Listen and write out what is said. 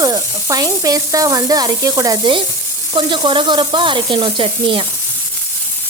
Fine பேஸ்ட்டாக வந்து அரைக்கக்கூடாது, கொஞ்சம் கொர கொரப்பாக அரைக்கணும் சட்னியை.